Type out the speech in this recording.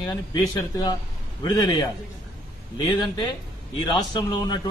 కానీ బేషరతుగా విడుదల చేయాలి. లేదంటే ఈ రాష్ట్రంలో ఉన్నటువంటి